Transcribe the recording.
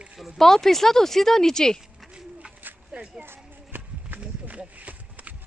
पाँव फिसला तो सीधा नीचे।